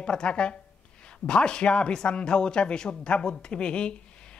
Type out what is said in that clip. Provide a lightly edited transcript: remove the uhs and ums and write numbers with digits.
పృథక్. భాష్యాభిసంధౌ చ విశుద్ధ బుద్ధిభిః.